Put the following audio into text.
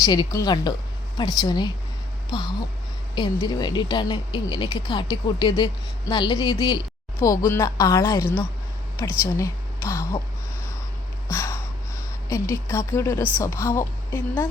ശരിക്കും കണ്ടു. പഠിച്ചോനെ, പാവം, എന്തിനു വേണ്ടിയിട്ടാണ് ഇങ്ങനെയൊക്കെ കാട്ടിക്കൂട്ടിയത്? നല്ല രീതിയിൽ പോകുന്ന ആളായിരുന്നു. പഠിച്ചോനെ, പാവം, എന്റെ ഇക്കാക്കയുടെ ഒരു സ്വഭാവം എന്നാ.